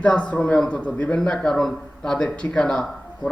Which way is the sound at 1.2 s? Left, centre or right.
Centre.